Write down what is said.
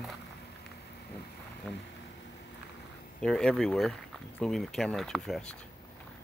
And they're everywhere. I'm moving the camera too fast.